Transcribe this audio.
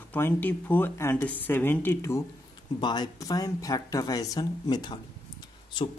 24 and 72 by prime factorization method. So